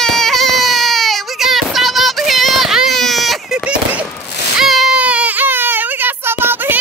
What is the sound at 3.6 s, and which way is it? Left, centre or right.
Fireworks, centre.